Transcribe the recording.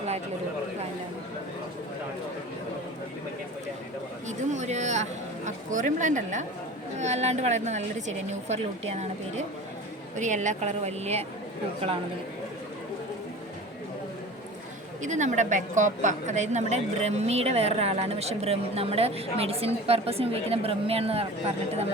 ആയിട്ടുള്ളൊരു പ്ലാന്റാണ്. ഇതും ഒരു അക്വേറിയം പ്ലാന്റ് അല്ല, അല്ലാണ്ട് വളരുന്ന നല്ലൊരു ചെടിയാണ്. ന്യൂഫർ ലൂട്ടിയ എന്നാണ് പേര്. ഒരു യെല്ലോ കളർ വലിയ പൂക്കളാണതിന്. ഇത് നമ്മുടെ ബെക്കോപ്പ, അതായത് നമ്മുടെ ബ്രഹ്മിയുടെ വേറൊരാളാണ്. പക്ഷെ നമ്മുടെ മെഡിസിൻ പർപ്പസിന് ഉപയോഗിക്കുന്ന ബ്രഹ്മിയാണെന്ന് പറഞ്ഞിട്ട് നമ്മൾ.